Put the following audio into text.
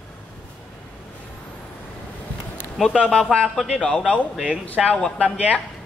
Motor ba pha có chế độ đấu điện sao hoặc tam giác.